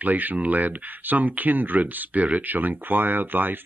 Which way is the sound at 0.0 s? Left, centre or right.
Right.